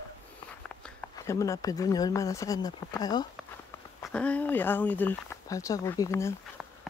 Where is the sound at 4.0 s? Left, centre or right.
Centre.